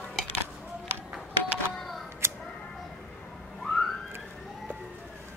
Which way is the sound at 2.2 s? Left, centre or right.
Right.